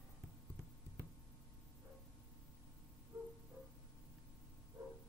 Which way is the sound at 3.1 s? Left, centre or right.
Right.